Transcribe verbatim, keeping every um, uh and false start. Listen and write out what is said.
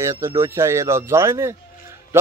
Eten, doet jij dat zijn?